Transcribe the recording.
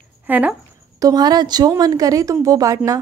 है ना? तुम्हारा जो मन करे तुम वो बांटना।